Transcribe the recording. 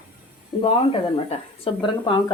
బాగుంటుంది అనమాట. శుభ్రంగా పాము.